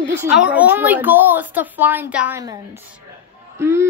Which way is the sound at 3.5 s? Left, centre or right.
Centre.